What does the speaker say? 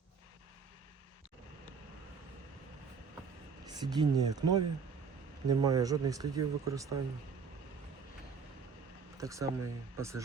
Сидіння як нові, немає жодних слідів використання. Так само і пасажир.